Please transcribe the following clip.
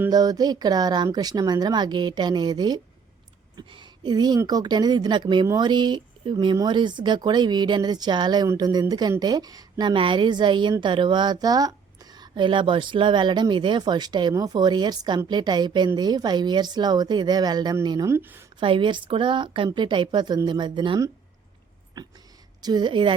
ముందవుతే ఇక్కడ రామకృష్ణ మందిరం ఆ గేట్ అనేది. ఇది ఇంకొకటి అనేది, ఇది నాకు మెమోరీస్గా కూడా ఈ వీడియో అనేది చాలా ఉంటుంది. ఎందుకంటే నా మ్యారేజ్ అయిన తర్వాత ఇలా బస్సులో వెళ్ళడం ఇదే first time. 4 years complete అయిపోయింది. 5 ఇయర్స్లో అవుతే ఇదే వెళ్ళడం నేను. 5 ఇయర్స్ కూడా కంప్లీట్ అయిపోతుంది మధ్యన. ఇది.